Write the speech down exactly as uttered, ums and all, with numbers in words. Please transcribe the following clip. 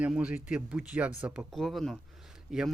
Може йти будь-як запаковано. Я